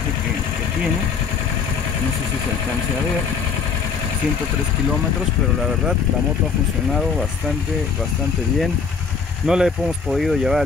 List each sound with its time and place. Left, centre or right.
6.9 s speech: centre
9.5 s speech: centre